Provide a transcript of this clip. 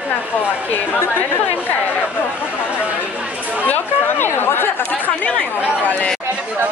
מאחורה, כאילו, אין דברים כאלה. לא כאלה. למרות שיחסית חמים היום, אבל.